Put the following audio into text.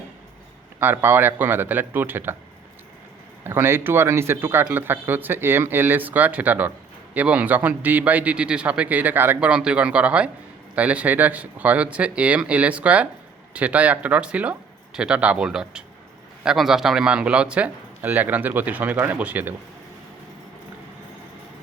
আর পাওয়ার এক কমে দেয়, তাহলে টু থেটা। এখন এই টু আর নিচে টু কাটলে থাকতে হচ্ছে m L square theta dot. এবং যখন D by DT সাপেক্ষে এইটাকে আরেকবার অন্তরীকরণ করা হয়, তাহলে সেইটা হয় হচ্ছে M L square, থেটায় একটা ডট ছিল, theta double dot. এখন জাস্ট আমরা এই মানগুলো হচ্ছে ল্যাগ্রাঞ্জের গতির সমীকরণে বসিয়ে দেবো।